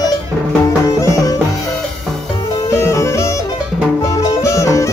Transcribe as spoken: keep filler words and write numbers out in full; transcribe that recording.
(no speech)